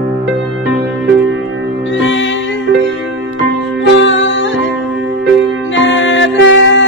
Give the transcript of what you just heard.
Living water, never.